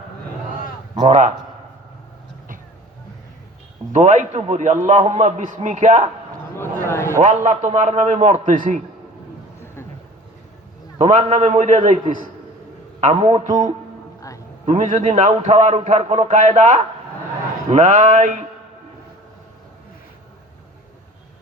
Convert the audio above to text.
মরা। দোয়াই তো পড়ি, আল্লাহুম্মা বিসমিকা, ও আল্লাহ তোমার নামে মরতেছি, তোমার নামে মরিয়া যাইতেছি। আমুতু, তুমি যদি না উঠাও আর উঠার কোনো কায়দা নাই।